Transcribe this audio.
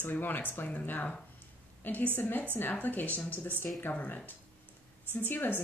So we won't explain them now. And he submits an application to the state government. Since he lives